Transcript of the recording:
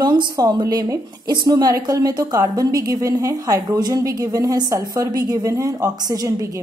फॉर्मूले में इस न्यूमेरिकल में तो कार्बन भी गिवन है, हाइड्रोजन भी गिवन है, सल्फर भी गिवन है, ऑक्सीजन भी गिवन।